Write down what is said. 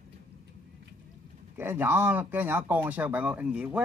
Cái nhỏ con sao bạn ơi, ăn nhẹ quá.